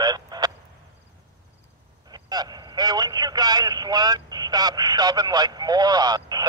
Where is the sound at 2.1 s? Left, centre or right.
Centre.